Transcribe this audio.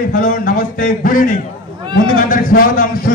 Hello, నమస్తే, good evening. ముందుకు అందరికి స్వాగతం.